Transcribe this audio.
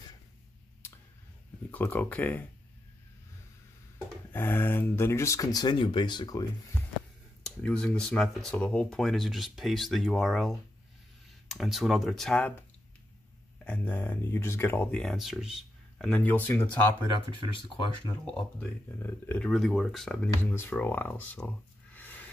You click OK. And then you just continue basically using this method. So the whole point is you just paste the URL into another tab, and then you just get all the answers. And then you'll see in the top right after you finish the question, it'll update, and it really works. I've been using this for a while, so.